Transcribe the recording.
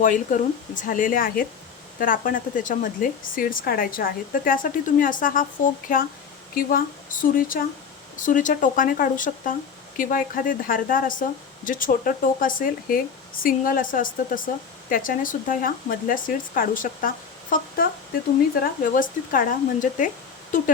Boil करून झालेले आहेत. तर आपण आता त्याच्यामधले सीड्स काढायचे आहेत. तर त्यासाठी तुम्ही असा हा फोक घ्या किंवा सुरीच्या टोकाने काढू शकता किंवा एखादे धारदार असं जे छोटं टोक असेल, हे सिंगल असं असतं तसं, त्याच्याने सुद्धा ह्या मधल्या सीड्स काढू शकता. फक्त ते तुम्ही जरा व्यवस्थित काढा, म्हणजे ते तुटणार.